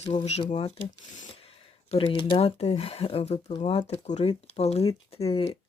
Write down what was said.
Зловживати, переїдати, випивати, курити, палити.